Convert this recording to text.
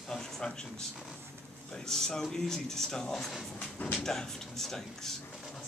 Partial fractions. But it's so easy to start off with daft mistakes.